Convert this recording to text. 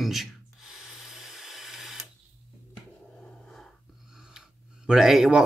We're at 80 watt.